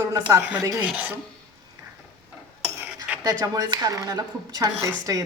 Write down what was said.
करून असं आतमध्ये घ्यायचं, त्याच्यामुळेच कालवणाला खूप छान टेस्ट येते.